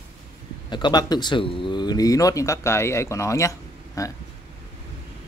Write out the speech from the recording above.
Các bác tự xử lý nốt những các cái ấy của nó nhé. Đấy.